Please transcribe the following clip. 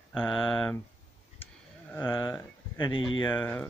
Any